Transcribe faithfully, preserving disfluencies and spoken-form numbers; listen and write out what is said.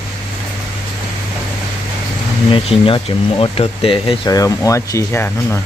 Nhớ chỉ nhớ chỉ mua cho tệ hay sợ mua chi ha nó nè.